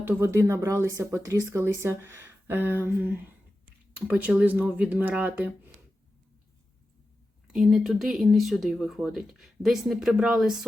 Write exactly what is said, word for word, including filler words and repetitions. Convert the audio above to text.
Води набралися, потріскалися, ем, почали знов відмирати. І не туди, і не сюди виходить. Десь не прибрали.